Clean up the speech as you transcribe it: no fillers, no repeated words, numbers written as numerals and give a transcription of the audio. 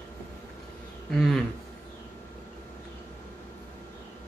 Mmm.